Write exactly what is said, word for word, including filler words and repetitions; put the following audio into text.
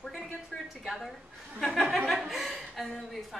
We're gonna get through it together, and it'll be fine.